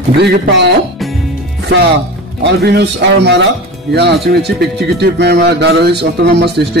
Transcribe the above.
Brigipao Pa Albinus R Marak, ian an·chingni Chief Executive Member, Garo Hills Autonomous District.